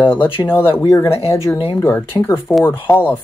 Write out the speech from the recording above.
Let you know that we are going to add your name to our Tinker Forward Hall of